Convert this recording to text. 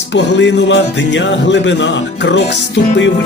Поглинула дня глибина, крок ступив.